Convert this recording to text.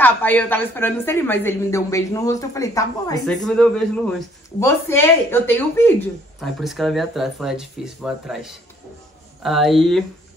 Tapa. Aí eu tava esperando o selinho, mas ele me deu um beijo no rosto, eu falei, tá bom. Você que me deu um beijo no rosto. Você, eu tenho um vídeo. Aí por isso que ela veio atrás, falei, é difícil, vou atrás. Aí.